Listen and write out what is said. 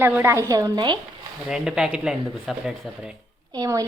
కూడా అయ్యే ఉన్నాయి. రెండు ప్యాకెట్లు ఎందుకు సపరేట్ సపరేట్? ఏమో.